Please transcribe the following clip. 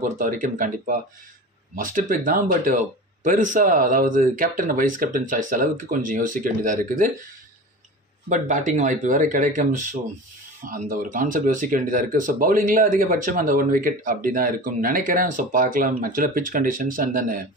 பொறுத்த வரைக்கும் கண்டிப்பாக மஸ்ட் பிக் தான். பட் பெருசாக அதாவது captain vice captain choice அளவுக்கு கொஞ்சம் யோசிக்க வேண்டியதாக இருக்குது. பட் பேட்டிங் வாய்ப்பு வேறு கிடைக்கும். ஸோ அந்த ஒரு கான்செப்ட் யோசிக்க வேண்டியதாக இருக்குது. ஸோ பவுலிங்கில் அதிகபட்சம் அந்த 1 விக்கெட் அப்படி தான் இருக்கும்னு நினைக்கிறேன். ஸோ பார்க்கலாம். ஆக்சுவலாக pitch conditions and then.